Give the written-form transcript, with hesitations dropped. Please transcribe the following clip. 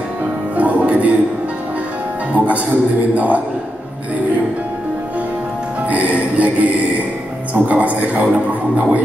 O que tienen vocación de vendaval, le digo yo, ya que son capaces de dejar una profunda huella.